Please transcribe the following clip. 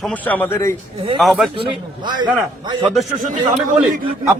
সমস্যা আমাদের এই আহ্বায়ক উনি না না সদস্য সচিব আমি বলি।